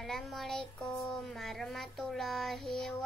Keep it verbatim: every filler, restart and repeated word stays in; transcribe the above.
Assalamualaikum warahmatullahi.